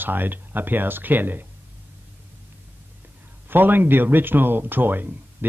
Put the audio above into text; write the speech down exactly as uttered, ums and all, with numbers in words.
Side appears clearly. Following the original drawing, the